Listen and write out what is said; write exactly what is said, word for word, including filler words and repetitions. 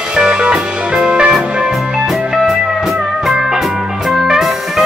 (no speech)